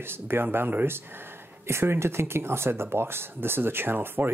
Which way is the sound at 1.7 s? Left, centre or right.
Right.